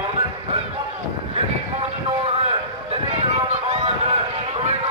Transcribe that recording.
Het moet gediend worden door de Nederlander van de.